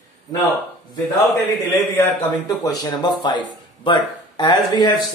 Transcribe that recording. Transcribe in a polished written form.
Now, without any delay, we are coming to question number 5. But as we have